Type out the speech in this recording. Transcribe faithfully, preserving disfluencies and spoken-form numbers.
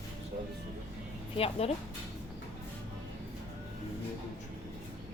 Sade soda. Fiyatları? yirmi yedi buçuk.